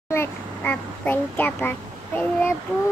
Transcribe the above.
Papa.